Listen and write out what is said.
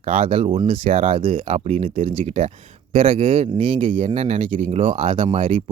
காதல் ஒன்று சேராது அப்படின்னு தெரிஞ்சுக்கிட்டேன். பிறகு நீங்கள் என்ன நினைக்கிறீங்களோ அதை மாதிரி.